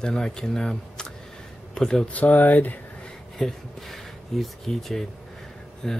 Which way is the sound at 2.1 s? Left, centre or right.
Left.